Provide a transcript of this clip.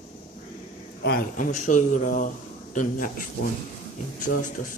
Alright, I'm gonna show you the next one in just a